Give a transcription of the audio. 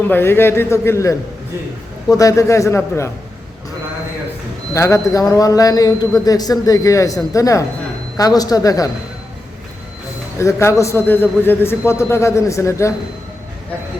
ভাই, এই গাড়িটি তো কিনলেন, কোথায় থেকে আইছেন আপনারা? ঢাকা থেকে। আমার অনলাইনে ইউটিউবে দেখছেন, দেখে আইছেন, তাই না? কাগজটা দেখান। এই যে কাগজপাতি, এই যে বুঝিয়ে দিয়েছি। কত টাকা দিয়ে নিছেন এটা?